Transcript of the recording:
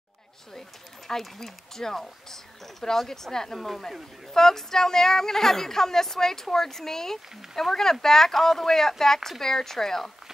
Actually, we don't, but I'll get to that in a moment. Folks down there, I'm going to have you come this way towards me, and we're going to back all the way up back to Bear Trail.